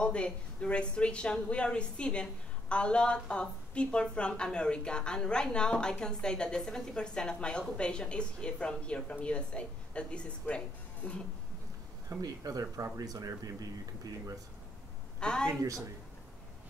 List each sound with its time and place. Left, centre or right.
0.0 s a woman's voice: centre
12.2 s speech: right
15.1 s a woman's voice: centre